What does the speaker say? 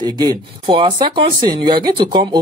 Again. For our second scene, we are going to come